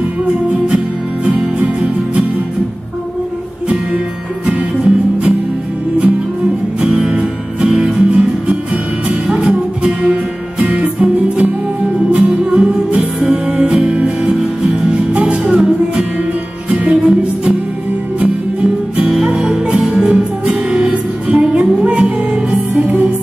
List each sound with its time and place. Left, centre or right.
1.2 s music: right
4.5 s music: right
6.8 s music: right
14.3 s music: centre
14.9 s music: right